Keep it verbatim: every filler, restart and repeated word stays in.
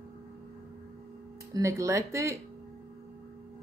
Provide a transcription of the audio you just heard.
Neglected.